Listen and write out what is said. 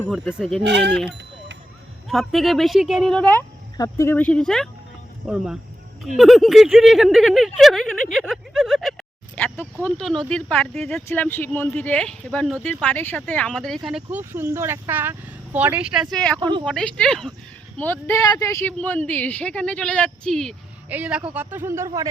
ভরতেছে যে নিয়ে নিয়ে। সব থেকে বেশি কে নিল রে? সব থেকে বেশি নিছে ওর মা। খিচুড়ি এখান থেকে নিচ্ছে, ওইখানে গিয়ে রাখতেছে। এতক্ষণ তো নদীর পাড় দিয়ে যাচ্ছিলাম শিব মন্দিরে, এবার নদীর পাড়ের সাথে আমাদের এখানে খুব সুন্দর একটা ফরেস্ট আছে। এখন ফরেস্টের মধ্যে আছে শিব মন্দির, সেখানে চলে যাচ্ছি। এই যে দেখো কত সুন্দর ফরেস্ট।